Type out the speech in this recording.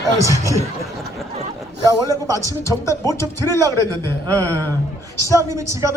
야, 원래 그 맞히면 정답 뭘 좀 드리려 그랬는데. 예. 시장님이 지갑에.